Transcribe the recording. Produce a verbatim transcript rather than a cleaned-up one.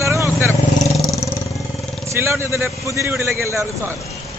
എല്ലാവർക്കും നമസ്കാരം. ചില്ലൗട്ടിന്റെ പുതിയൊരു വീഡിയോയിലേക്ക് എല്ലാവർക്കും സ്വാഗതം.